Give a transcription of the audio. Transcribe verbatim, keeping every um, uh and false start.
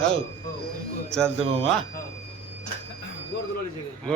हो, चालतं मग. हा. गोर.